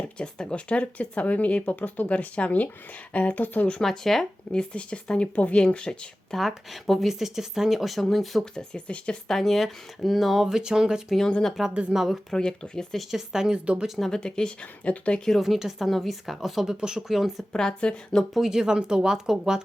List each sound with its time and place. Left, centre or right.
0.2 s speech: centre; by 3.7 s left
3.7 s speech: centre
4.7 s speech: left
6.3 s speech: centre
7.1 s speech: centre
8.5 s speech: centre
9.3 s speech: centre; by 11.9 s right
11.9 s speech: centre
12.3 s speech: centre
13.1 s speech: centre
14.0 s speech: centre
15.4 s speech: centre
17.5 s speech: centre
18.3 s speech: centre